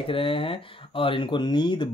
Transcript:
देख रहे हैं और इनको नींद।